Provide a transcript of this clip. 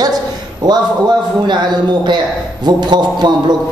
وافونا على الموقع voprof.blog.